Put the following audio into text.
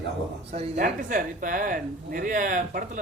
அவ்வளோதான். சார், இது director sir, இப்போ நிறைய படத்தில்.